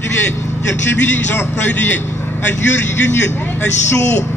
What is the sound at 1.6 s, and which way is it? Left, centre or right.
A man's voice, left.